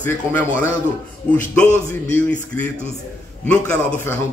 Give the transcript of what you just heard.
Comemorando os 12 mil inscritos no canal do Ferrão.